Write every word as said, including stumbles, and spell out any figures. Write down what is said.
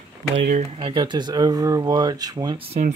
Later, I got this Overwatch Winston.